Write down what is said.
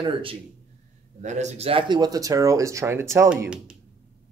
Energy. And that is exactly what the tarot is trying to tell you.